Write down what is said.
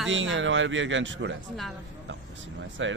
Nada, não havia grande segurança. Nada. Não, assim não é certo.